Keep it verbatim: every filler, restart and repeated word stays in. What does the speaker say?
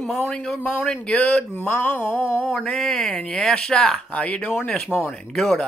Morning, good morning, good morning. Yes, sir. How you doing this morning? Good.